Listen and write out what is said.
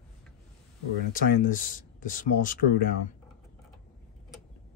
We're going to tighten this small screw down.